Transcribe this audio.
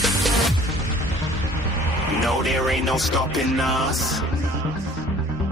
No, there ain't no stopping us.